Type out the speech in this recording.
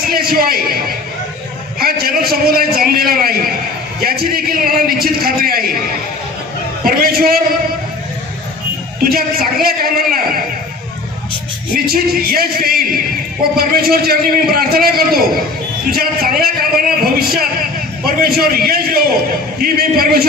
असल्याशिवाय हा जनसमुदाय जमलेला नाही, याची देखील मला निश्चित खात्री आहे. परमेश्वर तुझ्या चांगल्या कामांना निश्चित यश देईल व परमेश्वर चरणी मी प्रार्थना करतो, तुझ्या चांगल्या कामांना भविष्यात परमेश्वर यश देवो, ही मी परमेश्वर.